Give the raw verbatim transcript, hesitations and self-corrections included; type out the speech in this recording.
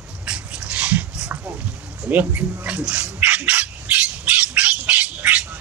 Come here.